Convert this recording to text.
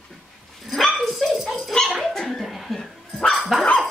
Har I set alt det legetøj, der er her? Hvad?